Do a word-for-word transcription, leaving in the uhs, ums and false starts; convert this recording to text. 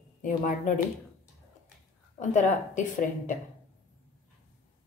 ನೀವು ಮಾಡಿ ನೋಡಿ, ಒಂಥರ ಡಿಫ್ರೆಂಟ್.